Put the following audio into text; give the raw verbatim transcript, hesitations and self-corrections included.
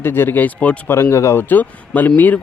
జరిగాయి స్పోర్ట్స్ పరంగా కావచ్చు. మళ్ళీ మీరు.